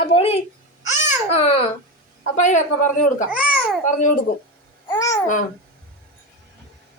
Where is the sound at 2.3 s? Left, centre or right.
Left.